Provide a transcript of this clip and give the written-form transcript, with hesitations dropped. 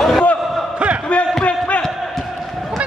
Kom igen, kom igen, kom igen!